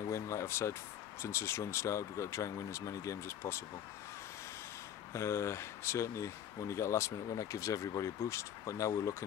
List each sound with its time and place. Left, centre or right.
0.1 s speech: left
5.1 s speech: left